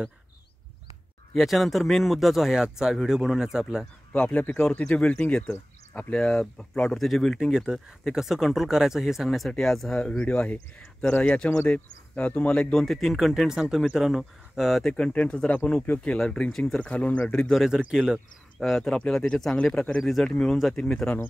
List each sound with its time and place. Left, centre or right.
1.3 s speech: centre
4.1 s speech: left; by 7.3 s centre
7.3 s speech: centre
9.9 s speech: centre
15.0 s speech: centre
16.5 s speech: centre
16.8 s speech: left
17.6 s speech: centre
18.6 s speech: centre
19.0 s speech: centre
20.0 s speech: centre